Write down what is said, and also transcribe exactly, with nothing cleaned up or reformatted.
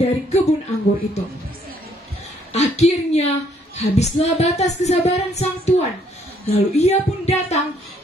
Dari kebun anggur itu. Akhirnya habislah batas kesabaran sang tuan. Lalu ia pun datang.